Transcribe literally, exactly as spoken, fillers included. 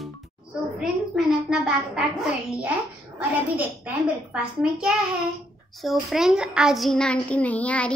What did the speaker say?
So friends, मैंने अपना bag pack कर लिया है और अभी देखते हैं ब्रेकफास्ट में क्या है। सो फ्रेंड्स, आज रीना आंटी नहीं आ रही।